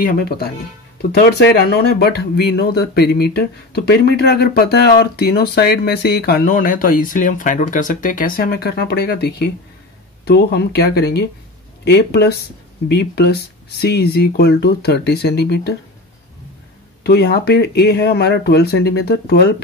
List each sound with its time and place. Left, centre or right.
0.0 s speech: left
17.0 s speech: left